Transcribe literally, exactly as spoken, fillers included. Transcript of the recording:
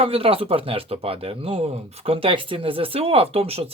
Відразу партнерство падає. Ну, в контексті не З С У, а в тому, що.